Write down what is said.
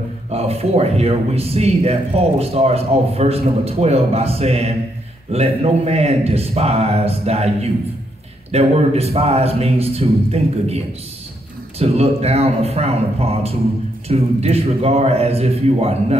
4 here, we see that Paul starts off verse number 12 by saying, "Let no man despise thy youth." That word despise means to think against, to look down or frown upon, to disregard as if you are nothing.